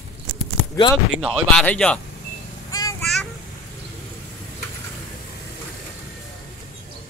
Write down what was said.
Rớt điện thoại ba thấy chưa?